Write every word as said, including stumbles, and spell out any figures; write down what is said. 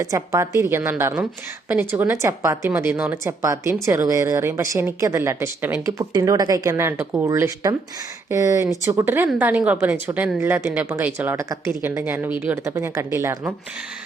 ചപ്പാത്തി ഇരിക്കുന്നുണ്ടായിരുന്നു. അപ്പം നിച്ചുകുട്ടന് ചപ്പാത്തി മതി എന്ന് പറഞ്ഞാൽ ചപ്പാത്തിയും ചെറുപയർ കറിയും. പക്ഷേ എനിക്കതല്ല കേട്ടോ ഇഷ്ടം. എനിക്ക് പുട്ടിന്റെ കൂടെ കഴിക്കുന്നതാണ് കേട്ടോ കൂടുതലിഷ്ടം. നിച്ചുക്കുട്ടന് എന്താണെങ്കിലും കുഴപ്പമില്ല, നിച്ചുക്കുട്ടൻ എല്ലാത്തിന്റെ ഒപ്പം കഴിച്ചോളാം. അവിടെ കത്തിരിക്കുന്നുണ്ട്. ഞാൻ വീഡിയോ എടുത്തപ്പോൾ ഞാൻ കണ്ടില്ലായിരുന്നു.